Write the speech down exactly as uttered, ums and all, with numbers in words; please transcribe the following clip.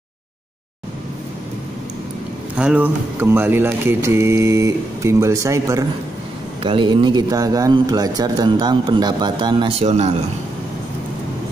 Halo, kembali lagi di Bimbel Cyber. Kali ini kita akan belajar tentang pendapatan nasional.